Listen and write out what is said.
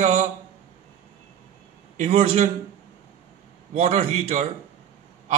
The immersion water heater.